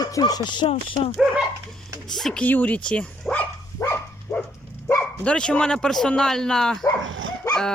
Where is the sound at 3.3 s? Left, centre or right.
Centre.